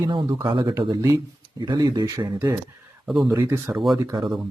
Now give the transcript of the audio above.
ಒಂದು ಕಾಲಘಟ್ಟದಲ್ಲಿ ಇಟಲಿ ದೇಶ ಏನಿದೆ ಅದು ಒಂದು ರೀತಿ ಸರ್ವಾಧಿಕಾರದ ಒಂದು.